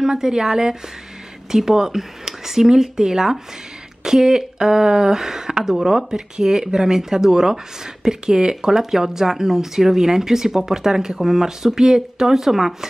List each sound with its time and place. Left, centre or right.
0.0 s speech: centre